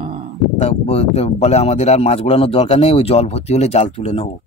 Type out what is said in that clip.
তা বলে আমাদের আর মাছ গোড়ানোর দরকার নেই, ওই জল ভর্তি হলে জাল তুলে নেবো।